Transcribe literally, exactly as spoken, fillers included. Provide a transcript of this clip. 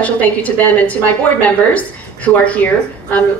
Special thank you to them and to my board members who are here. Um,